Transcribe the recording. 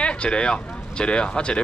一个哦，一个哦，啊一个。